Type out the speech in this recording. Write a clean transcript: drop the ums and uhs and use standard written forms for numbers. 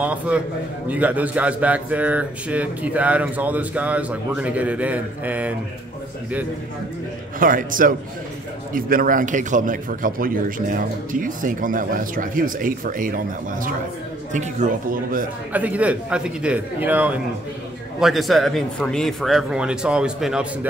Maffa, you got those guys back there, shit, Keith Adams, all those guys, like, we're going to get it in, and he did. All right, so you've been around Cade Klubnik for a couple of years now. Do you think on that last drive, he was 8 for 8 on that last drive, think he grew up a little bit? I think he did. You know, and like I said, I mean, for me, for everyone, it's always been ups and